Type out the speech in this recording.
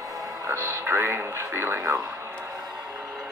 A strange feeling of.